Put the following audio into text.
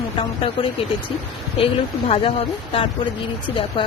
মোটা মোটা করে কেটেছি, এগুলো একটু ভাজা হবে। তারপরে দিয়ে দিচ্ছি দেখো।